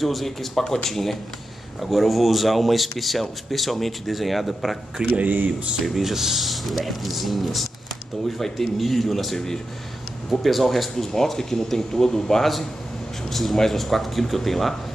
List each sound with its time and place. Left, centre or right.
0.0 s speech: centre
1.8 s speech: centre
5.2 s speech: right
5.8 s speech: centre
8.7 s speech: centre
13.3 s speech: centre